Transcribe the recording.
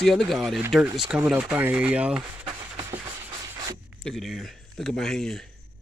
Yeah, look at all that dirt that's coming up out here, y'all. Look at there. Look at my hand.